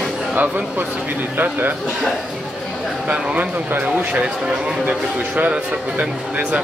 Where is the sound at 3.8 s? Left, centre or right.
Right.